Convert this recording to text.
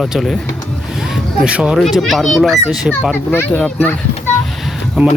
চলে। মানে শহরের যে পার্কগুলো আছে সে পার্কগুলোতে আপনার মানে।